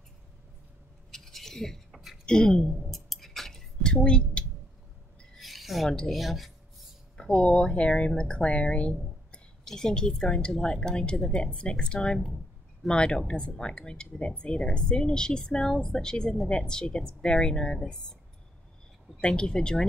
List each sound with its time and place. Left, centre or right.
1.1 s a sound: centre
2.2 s a woman's voice: centre
2.7 s music: centre
3.8 s a sound: centre
5.4 s a sound: centre
6.0 s speech: centre
7.2 s speech: centre
9.7 s a woman's voice: centre
19.1 s a woman's voice: centre